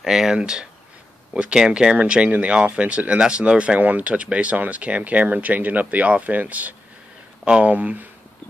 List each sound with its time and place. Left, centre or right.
0.0 s speech: centre; by 8.1 s right